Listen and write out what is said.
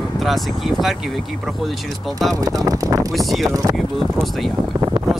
Траси Київ-Харків, який проходить через Полтаву, і там усі роки були просто ями.